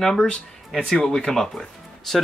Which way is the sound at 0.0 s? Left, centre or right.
Centre.